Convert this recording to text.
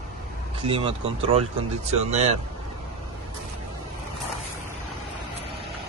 Клімат-контроль, кондиціонер.